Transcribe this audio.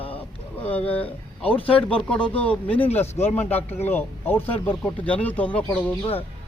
Outside ಬರ್ಕೊಡೋದು meaningless. Government ಡಾಕ್ಟರ್ಗಳು outside ಬರ್ಕೊಟ್ಟು ಜನಗಳು ತೊಂದರೆ ಕೊಡೋದು ಅಂದರೆ.